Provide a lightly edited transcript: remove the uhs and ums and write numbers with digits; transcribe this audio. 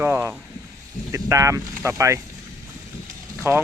ก็ ติดตามต่อไป ท้อง